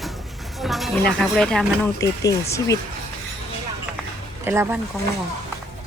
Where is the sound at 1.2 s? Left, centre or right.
Centre.